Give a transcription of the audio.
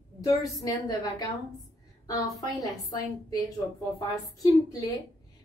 2 semaines de vacances. Enfin, la sainte paix. Je vais pouvoir faire ce qui me plaît.